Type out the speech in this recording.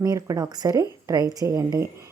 మీరు కూడా ఒకసారి ట్రై చేయండి.